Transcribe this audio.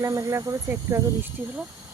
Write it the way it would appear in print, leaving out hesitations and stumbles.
মেঘলা করেছে, একটু আগে বৃষ্টি হলো।